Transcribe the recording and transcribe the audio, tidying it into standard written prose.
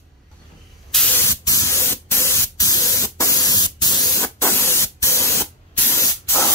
(no speech)